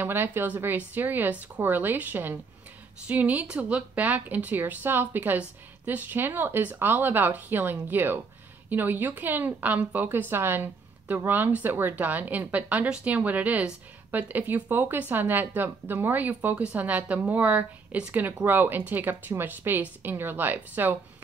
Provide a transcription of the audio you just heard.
And what I feel is a very serious correlation. So you need to look back into yourself, because this channel is all about healing you. You know, you can focus on the wrongs that were done, but understand what it is. But if you focus on that, the more you focus on that, the more it's going to grow and take up too much space in your life. So